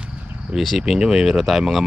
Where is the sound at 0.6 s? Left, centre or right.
Centre.